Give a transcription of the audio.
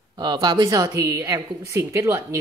Và bây giờ thì em cũng xin kết luận như.